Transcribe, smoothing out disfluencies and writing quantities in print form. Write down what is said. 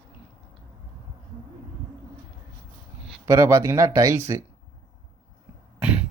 பிறகு பார்த்திங்கன்னா டைல்ஸு.